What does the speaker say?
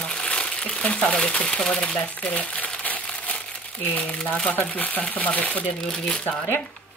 E ho pensato che questo potrebbe essere la cosa giusta, insomma, per poterli utilizzare.